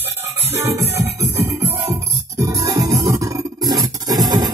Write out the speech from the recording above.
(no speech)